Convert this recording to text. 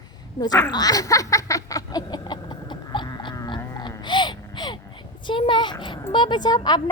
หนูชอบ ใช่ไหมเบอร์ไปชอบอาบ